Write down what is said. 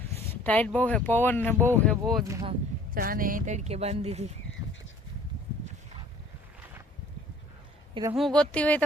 Tight બહુ હે, પવન ને બહુ હે, બહુ જ. હા, ચાને અહીં તડકે બાંધી દીધી. એટલે હું ગોતતી હોય.